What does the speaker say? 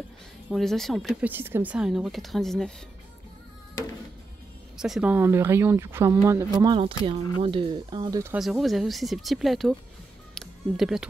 On les a aussi en plus petites comme ça à 1,99 €. Ça c'est dans le rayon du coup à moins, vraiment à l'entrée, hein, moins de 1, 2, 3 euros. Vous avez aussi ces petits plateaux, des plateaux.